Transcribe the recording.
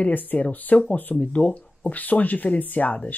Oferecer ao seu consumidor opções diferenciadas.